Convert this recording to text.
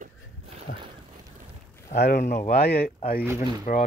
I don't know why I even brought.